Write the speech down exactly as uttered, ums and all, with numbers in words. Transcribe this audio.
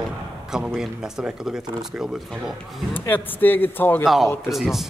kan man gå in nästa vecka och då vet jag hur vi ska jobba utifrån då. Ett steg i taget. Ja, precis.